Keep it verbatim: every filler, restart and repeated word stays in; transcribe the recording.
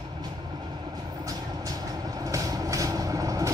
(no speech)